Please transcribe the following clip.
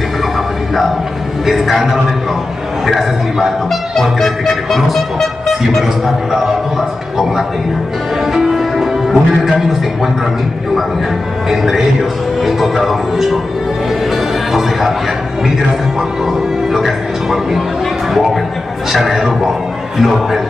Siempre nos han brindado. Escándalo de Club. Gracias, Libardo, porque desde que te conozco siempre nos has tratado a todas como una reina. Uno en el camino se encuentra mil y un ángel. Entre ellos he encontrado mucho. José Javier, mil gracias por todo lo que has hecho por mí. Woman, Chanel Dubón, Nobel.